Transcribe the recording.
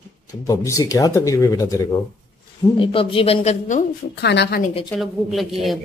तुम पबजी से क्या तकलीफ है बेटा तेरे को? पबजी बंद कर दो, खाना खाने के, चलो भूख लगी है.